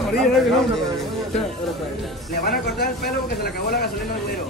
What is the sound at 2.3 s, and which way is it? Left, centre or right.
Speech, left.